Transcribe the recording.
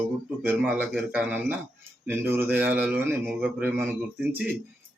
గుట్టు పెరుమాళ్ళకెరకానన్న నిండు హృదయాలలోని మూగ ప్రేమను గుర్తించి.